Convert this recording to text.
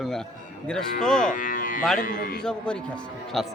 না। গৃহস্থ বাড়ির মুরগি জব করে খাচ্ছে। খাচ্ছে।